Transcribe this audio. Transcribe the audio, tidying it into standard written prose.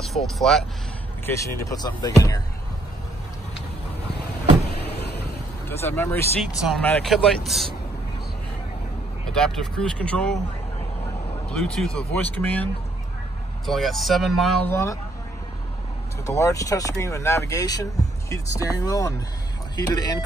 Fold flat in case you need to put something big in here. It does have memory seats, automatic headlights, adaptive cruise control, Bluetooth with voice command. It's only got 7 miles on it. It's got the large touchscreen with navigation, heated steering wheel, and heated and